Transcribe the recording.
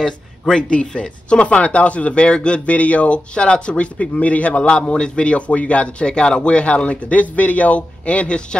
Great defense. So my final thoughts, it was a very good video. Shout out to Reach the People Media. You have a lot more in this video for you guys to check out. I will have a link to this video and his channel.